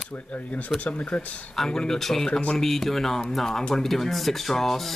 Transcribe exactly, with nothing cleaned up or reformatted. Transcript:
Switch, are you gonna switch something to crits? I'm gonna be chain. I'm gonna be doing um no. I'm gonna be doing six draws.